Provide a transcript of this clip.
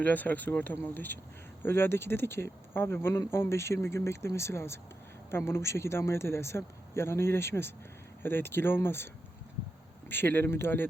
Özel sağlık sigortam olduğu için. Özeldeki dedi ki abi bunun 15-20 gün beklemesi lazım. Ben bunu bu şekilde ameliyat edersem yaranı iyileşmez ya da etkili olmaz. Bir şeylere müdahale.